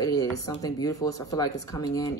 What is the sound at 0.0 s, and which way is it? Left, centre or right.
Speech, centre.